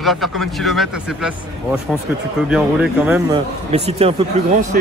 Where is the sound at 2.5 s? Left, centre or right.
Centre.